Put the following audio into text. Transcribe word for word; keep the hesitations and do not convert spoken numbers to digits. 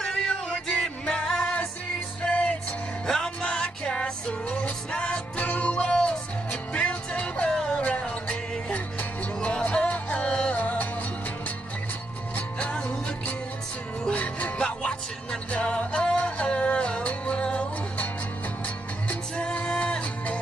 Your demise straight on my castles, not the walls you built up around me. Whoa. I look into my watch and I know time.